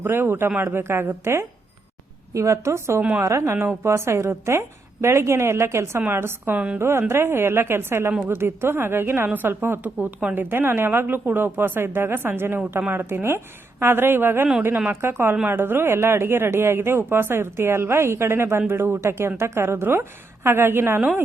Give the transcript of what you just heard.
ಒಬ್ಬರೇ ಊಟ ಮಾಡಬೇಕಾಗುತ್ತೆ. ಇವತ್ತು ಸೋಮವಾರ, ನನ್ನ ಉಪವಾಸ ಇರುತ್ತೆ. ಬೆಳಗ್ಗೆನೆ ಎಲ್ಲ ಕೆಲಸ ಮಾಡಿಸ್ಕೊಂಡು, ಅಂದರೆ ಎಲ್ಲ ಕೆಲಸ ಎಲ್ಲ ಮುಗಿದಿತ್ತು. ಹಾಗಾಗಿ ನಾನು ಸ್ವಲ್ಪ ಹೊತ್ತು ಕೂತ್ಕೊಂಡಿದ್ದೆ. ನಾನು ಯಾವಾಗಲೂ ಕೂಡ ಉಪವಾಸ ಇದ್ದಾಗ ಸಂಜೆನೆ ಊಟ ಮಾಡ್ತೀನಿ. ಆದರೆ ಇವಾಗ ನೋಡಿ, ನಮ್ಮ ಅಕ್ಕ ಕಾಲ್ ಮಾಡಿದ್ರು, ಎಲ್ಲ ಅಡುಗೆ ರೆಡಿಯಾಗಿದೆ, ಉಪವಾಸ ಇರ್ತೀಯಲ್ವಾ, ಈ ಕಡೆನೇ ಬಂದುಬಿಡು ಊಟಕ್ಕೆ ಅಂತ ಕರೆದ್ರು. ಹಾಗಾಗಿ ನಾನು.